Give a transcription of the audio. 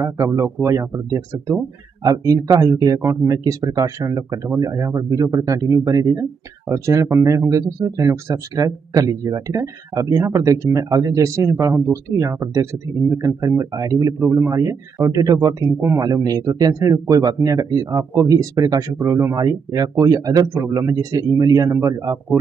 कब लॉक हुआ, यहाँ पर देख सकते हो। अब इनका यूके अकाउंट मैं किस प्रकार से अनलॉक कर रहा हूँ, यहाँ पर वीडियो पर कंटिन्यू बने रहिएगा और चैनल पर नए होंगे दोस्तों चैनल को सब्सक्राइब कर लीजिएगा, ठीक है। अब यहाँ पर देखिए मैं आगे जैसे ही बढ़ा हूँ दोस्तों, यहाँ पर देख सकते हैं इनमें कंफर्म आईडी वाली प्रॉब्लम आ रही है और date of birth इनको मालूम नहीं है। तो टेंशन कोई बात नहीं, अगर आपको भी इस प्रकार से प्रॉब्लम आ रही है या कोई अदर प्रॉब्लम है जैसे ईमेल या नंबर आपको